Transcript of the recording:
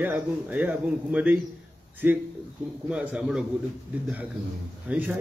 Yi abin kuma dai sai kuma a samu rabo din duk da haka an sha.